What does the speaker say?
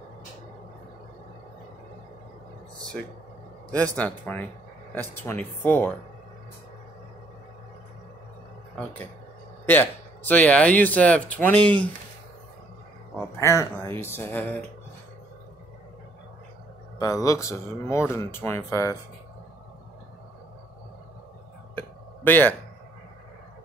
6. That's not 20. That's 24. Okay. Yeah. So yeah, I used to have 20. Well, apparently I used to have, by the looks of it, more than 25. But yeah.